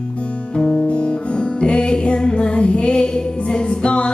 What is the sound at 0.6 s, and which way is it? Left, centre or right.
Music, centre.